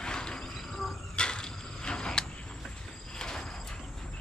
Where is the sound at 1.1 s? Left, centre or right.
Left.